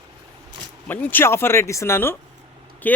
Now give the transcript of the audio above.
మంచి offer rate ఇస్తున్నాను.